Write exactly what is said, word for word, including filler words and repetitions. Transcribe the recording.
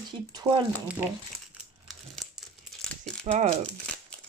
Petite toile, donc bon, c'est pas... Euh,